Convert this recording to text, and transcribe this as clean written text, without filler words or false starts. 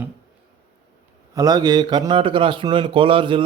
అలాగే కర్ణాటక రాష్ట్రంలోని కోలారు జిల్లా.